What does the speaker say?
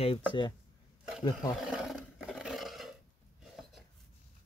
Able to rip off.